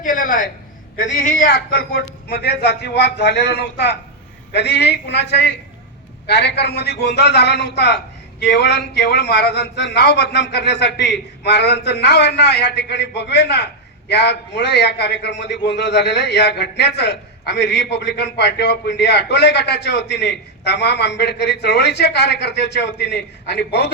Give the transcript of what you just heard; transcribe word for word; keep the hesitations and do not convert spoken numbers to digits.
केलेला आहे. कधीही या अक्कलकोटमध्ये जातीवाद झालेला नव्हता, कधीही कुणाच्याही कार्यक्रमामध्ये गोंधळ झाला नव्हता. केवळ आणि केवळ महाराजांचं नाव बदनाम करण्यासाठी, महाराजांचं नाव यांना या ठिकाणी बघवेना, यामुळे या कार्यक्रमामध्ये गोंधळ झालेला आहे. या घटनेचं आम्ही Republican party of India Athawale गटाच्या वतीने, तमाम आंबेडकरी चळवळीच्या कार्यकर्त्याच्या वतीने आणि बौद्ध.